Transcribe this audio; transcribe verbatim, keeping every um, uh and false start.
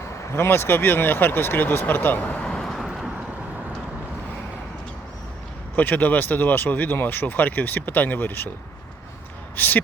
Громадське об'єднання «Харківський ряду Спартан». Хочу довести до вашого відома, що в Харкові всі питання вирішили. Всі.